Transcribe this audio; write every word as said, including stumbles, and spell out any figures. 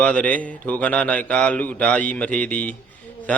သွားတဲ့ထိုခဏ၌ကာလုဒါယီမထေသည်။